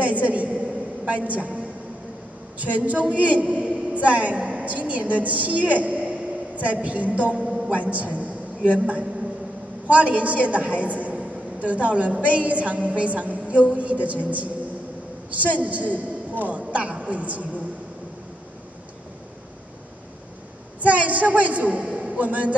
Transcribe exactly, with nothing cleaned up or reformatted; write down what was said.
在这里颁奖。全中运在今年的七月，在屏东完成圆满，花莲县的孩子得到了非常非常优异的成绩，甚至破大会纪录。在社会组，我们的。